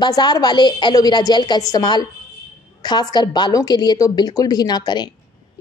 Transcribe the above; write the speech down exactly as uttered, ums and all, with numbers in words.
बाजार वाले aloe vera gel का इस्तेमाल खासकर बालों के लिए तो बिल्कुल भी ना करें।